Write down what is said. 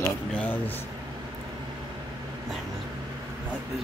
Up, guys? Like this.